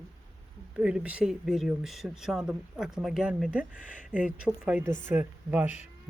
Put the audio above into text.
Böyle bir şey veriyormuş. Şu anda aklıma gelmedi. Çok faydası var.